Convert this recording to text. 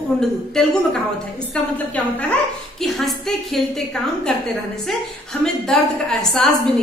उंडदु, तेलुगु में कहावत है। इसका मतलब क्या होता है कि हंसते खेलते काम करते रहने से हमें दर्द का एहसास भी नहीं।